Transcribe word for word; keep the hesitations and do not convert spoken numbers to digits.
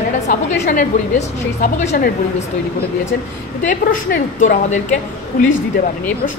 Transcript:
একটা সাফোকেশনের পরিবেশ, সেই সাফোকেশনের পরিবেশ তৈরি করে দিয়েছেন। কিন্তু এই প্রশ্নের উত্তর আমাদেরকে পুলিশ দিতে পারেনি। এই প্রশ্ন।